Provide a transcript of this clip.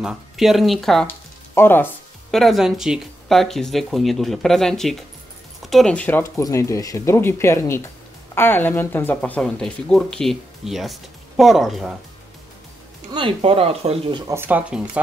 Piernika oraz prezencik, taki zwykły, nieduży prezencik, w którym w środku znajduje się drugi piernik, a elementem zapasowym tej figurki jest poroże. No i pora otworzyć już ostatnią.